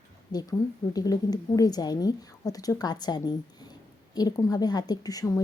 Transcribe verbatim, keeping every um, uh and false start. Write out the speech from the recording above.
দেখুন, রুটিগুলো কিন্তু পুড়ে যায়নি, অথচ কাঁচা নেই। এরকমভাবে হাতে একটু সময়।